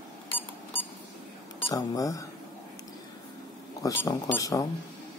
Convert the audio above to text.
Tambah 00.